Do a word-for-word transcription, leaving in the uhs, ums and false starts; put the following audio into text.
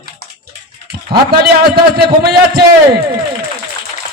হাততালি আস্তে আস্তে কমে যাচ্ছে।